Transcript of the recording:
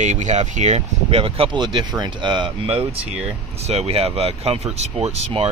We have here, we have a couple of different modes here. So we have Comfort, Sport, Smart.